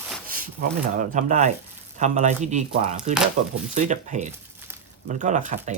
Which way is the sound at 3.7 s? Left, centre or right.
Right.